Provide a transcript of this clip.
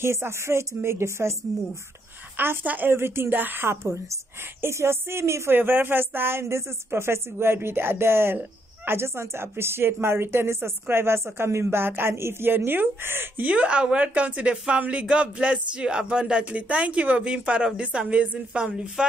He's afraid to make the first move after everything that happens. If you're seeing me for your very first time, this is Prophetic Word with Adele. I just want to appreciate my returning subscribers for coming back. And if you're new, you are welcome to the family. God bless you abundantly. Thank you for being part of this amazing family.